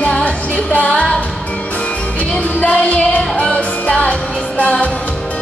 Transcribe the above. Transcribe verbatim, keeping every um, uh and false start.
Наш літак, він дає останній знак.